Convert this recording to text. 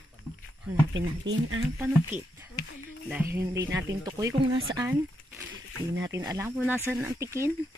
Hanapin natin ang panungkit. Dahil hindi natin tukoy kung nasaan. Hindi natin alam kung nasaan ang tikin.